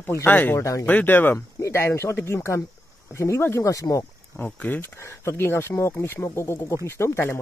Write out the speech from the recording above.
Poison i foldaun. Bai yu daivim? Mi daivim, so olgeta givim kam, olsem riva givim kam smok. Okay. So olgeta givim kam smok, mi smok go, go, go, go pinis nau, mi talem.